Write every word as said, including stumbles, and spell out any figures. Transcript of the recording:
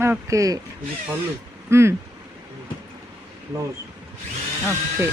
Okay. ఇది పల్లు. మ్మ్. Blouse. Okay.